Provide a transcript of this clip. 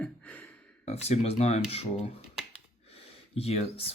Всі ми знаємо, що є.